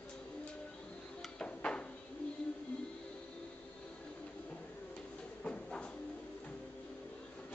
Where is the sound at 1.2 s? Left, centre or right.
Centre.